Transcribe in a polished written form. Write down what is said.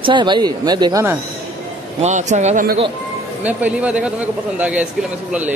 अच्छा है भाई, मैं देखा ना वहाँ अच्छा खासा, मेरे को, मैं पहली बार देखा तो मेरे को पसंद आ गया, इसके लिए मैं इसको ले।